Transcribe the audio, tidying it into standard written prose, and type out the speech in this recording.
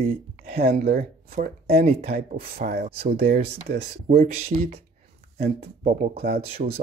The handler for any type of file. So there's this worksheet, and BubbleCloud shows